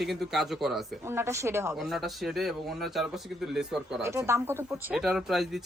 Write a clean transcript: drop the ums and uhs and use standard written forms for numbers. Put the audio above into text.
কিন্তু কাজও করা আছে। ওড়নাটা শেডে হবে। ওড়নাটা শেডে এবং ওড়নার চারপাশে কিন্তু লেস ওয়ার্ক করা আছে। এটার দাম কত পড়ছে? এটার প্রাইস দিচ্ছি।